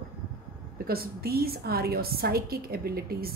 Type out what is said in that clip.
Because these are your psychic abilities.